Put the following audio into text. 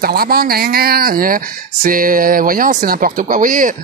C'est, voyons, c'est n'importe quoi. Vous voyez.